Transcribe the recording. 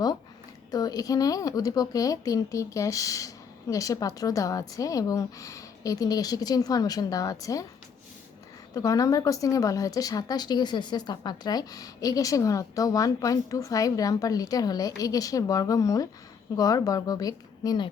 তো এখানে উদ্দীপকে তিনটি গ্যাসের পাত্র দেওয়া আছে এবং এই তিনটি গ্যাসের কিছু ইনফরমেশন দেওয়া আছে। তো গ নম্বর কোশ্চেনে বলা হয়েছে 27 ডিগ্রি সেলসিয়াস তাপমাত্রায় এই গ্যাসের ঘনত্ব 1.25 গ্রাম পার লিটার হলে এই গ্যাসের বর্গমূল গড় বর্গবেগ নির্ণয়।